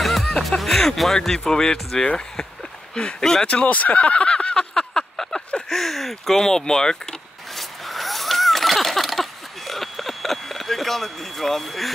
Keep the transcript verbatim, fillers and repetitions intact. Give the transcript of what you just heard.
Mark die probeert het weer. Ik laat je los. Kom op, Mark. Ik kan het niet, man. Ik